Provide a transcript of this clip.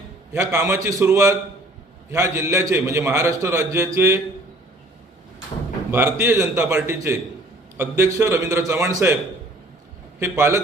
ह्या कामाची सुरुवात ह्या जिल्ह्याचे म्हणजे महाराष्ट्र राज्याचे भारतीय जनता पार्टीचे अध्यक्ष रवींद्र चव्हाण साहेब हे पालक.